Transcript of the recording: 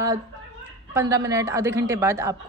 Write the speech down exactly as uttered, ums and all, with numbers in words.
पंद्रह मिनट आधे घंटे बाद आपको।